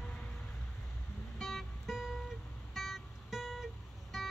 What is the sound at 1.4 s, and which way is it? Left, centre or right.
Music, centre.